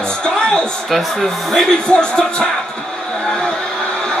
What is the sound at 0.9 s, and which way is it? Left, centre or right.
Speech, centre.